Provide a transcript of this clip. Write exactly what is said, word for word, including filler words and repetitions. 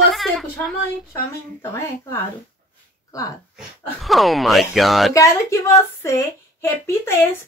Você puxa a mãe, puxa a mãe, então é, claro. Claro. Oh my God. Eu quero que você repita esse.